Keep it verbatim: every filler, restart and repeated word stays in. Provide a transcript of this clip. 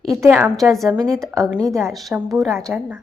इथे आमच्या जमिनीत अग्नी द्या शंभूराजांना.